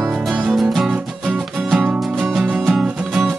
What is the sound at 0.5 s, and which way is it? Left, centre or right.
Music, centre.